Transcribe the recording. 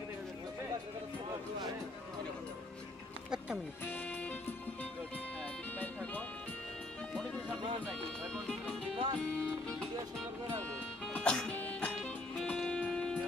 একটা মিনিট। হ্যাঁ, থাকো। মনে করে সামনে নাই।